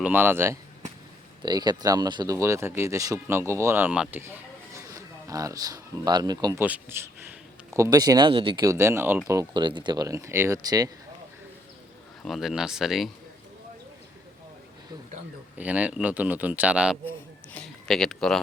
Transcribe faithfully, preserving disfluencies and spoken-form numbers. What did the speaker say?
মারা যায়। তো এই ক্ষেত্রে আমরা শুধু বলে থাকি যে শুকনো গোবর আর মাটি, আর ভার্মি কম্পোস্ট খুব বেশি না, যদি কেউ দেন অল্প করে দিতে পারেন। এই হচ্ছে আমাদের নার্সারি। এখানে নতুন নতুন চারা প্যাকেট করা।